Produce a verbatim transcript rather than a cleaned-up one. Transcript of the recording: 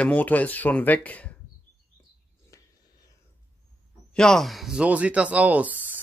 Der Motor ist schon weg. Ja, so sieht das aus.